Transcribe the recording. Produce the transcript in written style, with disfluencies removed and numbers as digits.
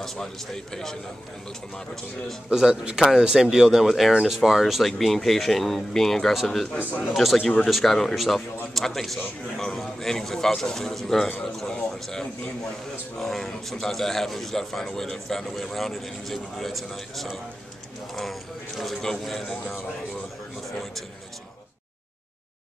That's why I just stayed patient and looked for my opportunities. Was that kind of the same deal then with Aaron as far as like being patient and being aggressive, just like you were describing it yourself? I think so. And he was in foul trouble, so he wasn't really on the court in the first half. But sometimes that happens. You just got to find a way around it, and he was able to do that tonight. So it was a good win, and now we'll look forward to the next one.